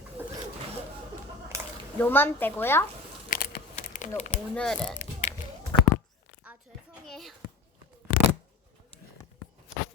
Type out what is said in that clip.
요맘때고요. 근데 오늘은 아, 죄송해요.